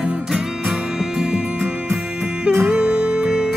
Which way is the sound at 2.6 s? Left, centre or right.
Centre.